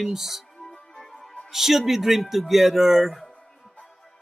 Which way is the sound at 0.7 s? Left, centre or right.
Centre.